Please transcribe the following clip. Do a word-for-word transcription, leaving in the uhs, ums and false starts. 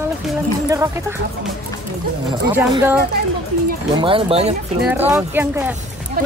Kalau film yang The Rock itu The Jungle. Yang mana banyak film. The Rock yang kayak.